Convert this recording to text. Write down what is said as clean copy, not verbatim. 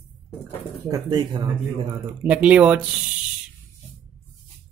कत्ते ही खराब दिखा दो। नकली वॉच।